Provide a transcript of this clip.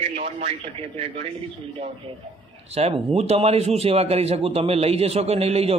Loan મળી શકે છે, ઘણી બધી સુવિધાઓ છે. સાહેબ, હું તમારી શું સેવા કરી શકું? તમે લઈ જશો કે નહીં લઈ જાઓ?